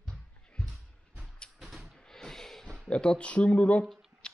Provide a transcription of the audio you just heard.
Ja, der er 20 minutter.